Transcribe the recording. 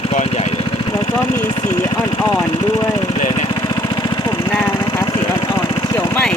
ก้อนใหญ่เลย แล้วก็มีสีอ่อนๆด้วย เลยเนี่ย ผมนางนะคะ สีอ่อนๆ เขียวใหม่